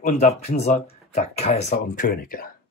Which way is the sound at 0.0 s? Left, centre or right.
Centre.